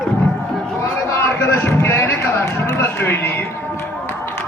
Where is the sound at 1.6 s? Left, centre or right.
Left.